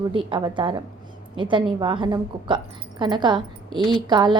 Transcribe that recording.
అవతారం. ఇతని వాహనం కుక్క కనుక ఈ కాల.